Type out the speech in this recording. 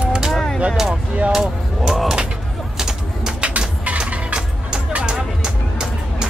เหลือดอกเดียว